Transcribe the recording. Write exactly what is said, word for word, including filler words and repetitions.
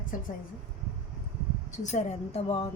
X L size. చూసారు ఎంత బాగుంది.